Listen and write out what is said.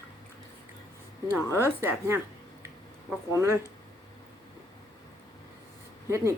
พี่น้องเออแซ่บแฮง บ่ขมเลย เฮ็ดนี่